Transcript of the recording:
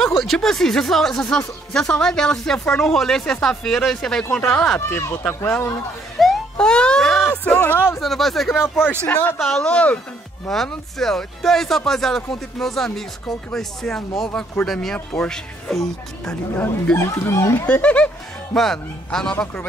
Tipo assim, você só vai ver ela se você for num rolê sexta-feira e você vai encontrar ela lá, porque vou estar com ela, né? Ah, seu rabo, você não vai sair com a minha Porsche não, tá louco? Mano do céu. Então é isso, rapaziada, contei pros meus amigos qual que vai ser a nova cor da minha Porsche fake, tá ligado? Enganei todo mundo. Mano, a nova cor vai